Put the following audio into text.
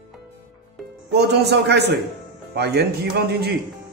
锅中烧开水，把盐蹄放进去。